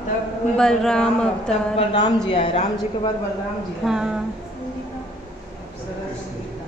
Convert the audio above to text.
बलराम अवतार। बलराम जी आए, राम जी के बाद बलराम जी आए। हाँ।